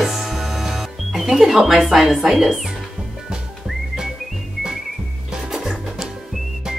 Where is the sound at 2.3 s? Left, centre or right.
Centre.